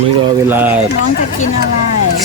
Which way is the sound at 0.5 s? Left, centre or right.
Centre.